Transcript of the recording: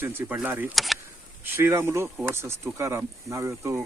Ballari, Sriramulu versus Tukaram. ನಾವಿವತ್ತು